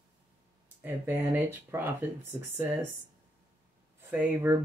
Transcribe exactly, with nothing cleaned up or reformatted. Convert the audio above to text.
Advantage, profit, success, favor.